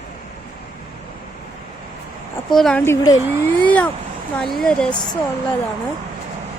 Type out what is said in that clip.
അപ്പോൾ ദാണ്ട് ഇവിടെ എല്ലാം നല്ല രസമുള്ളതാണ്.